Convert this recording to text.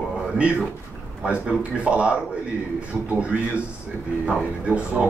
nível, mas pelo que me falaram, ele chutou o juiz, ele deu soco.